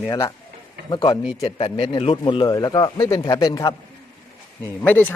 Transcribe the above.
เนื้อละ เมื่อก่อนมี 7-8 เม็ดเนี่ยหลุดหมดเลย แล้วก็ไม่เป็นแผลเป็นครับ นี่ไม่ได้ใช้